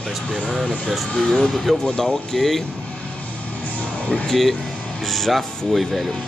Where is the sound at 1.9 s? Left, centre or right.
Centre.